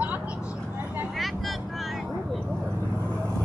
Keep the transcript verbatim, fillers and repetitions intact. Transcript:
Back up, guys.